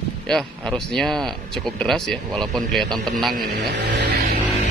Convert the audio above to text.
Ya, arusnya cukup deras ya, walaupun kelihatan tenang ini ya.